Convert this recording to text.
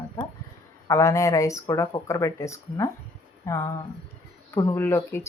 అలానే రైస్ కూడా కుక్కర్ పెట్టేసుకున్నా. పునుగుల్లోకి.